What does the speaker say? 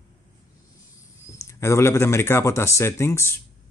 Εδώ βλέπετε μερικά από τα settings.